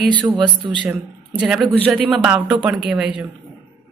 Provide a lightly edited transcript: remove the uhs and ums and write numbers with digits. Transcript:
શું વસ્તુ છે, જેને આપણે ગુજરાતીમાં બાવટો પણ કહેવાય છે.